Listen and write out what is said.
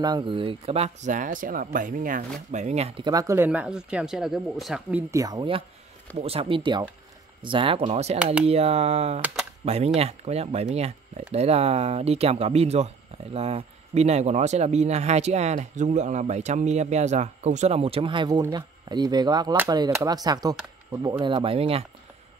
Đang gửi các bác giá sẽ là 70.000 nhé, 70.000. Thì các bác cứ lên mã giúp cho em sẽ là cái bộ sạc pin tiểu nhá. Bộ sạc pin tiểu giá của nó sẽ là đi 70.000 các bác nhá, 70.000. Đấy là đi kèm cả pin rồi. Đấy là pin này của nó sẽ là pin 2 chữ A này, dung lượng là 700 mAh, công suất là 1.2V nhá. Đấy, đi về các bác lắp vào đây là các bác sạc thôi. Một bộ này là 70.000.